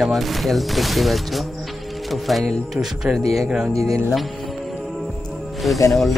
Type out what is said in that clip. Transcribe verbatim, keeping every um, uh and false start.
আমার হেলথ দেখতে পাচ্ছ। তো finally two shooter দিয়ে এক রাউন্ড জিতে নিলাম। তো এখানে অলরেডি।